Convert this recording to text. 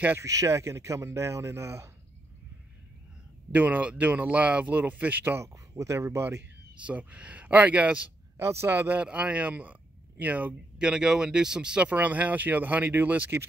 Catch with Shaq into coming down and doing a live little fish talk with everybody. So, all right, guys. Outside of that, I am, you know, gonna go and do some stuff around the house. You know, the honey-do list keeps